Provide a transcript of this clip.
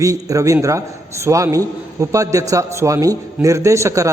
V Ravindra ಸ್ವಾಮಿ, ಉಪಾಧ್ಯಕ್ಷ ಸ್ವಾಮಿ, ನಿರ್ದೇಶಕರ.